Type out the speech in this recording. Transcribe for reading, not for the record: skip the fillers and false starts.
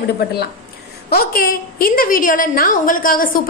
விடுபடலாம். ஓகே, இந்த வீடியோல நான் உங்களுக்காக சூப்பர்.